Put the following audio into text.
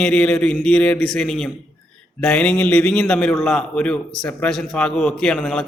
ഏരിയയിലെ ഒരു ഇൻറ്റീരിയർ ഡിസൈനിങ്ങും ഡൈനിങ്ങും ലിവിങ്ങും തമ്മിലുള്ള ഒരു സെപ്പറേഷൻ ഭാഗവും ഒക്കെയാണ് നിങ്ങളെ.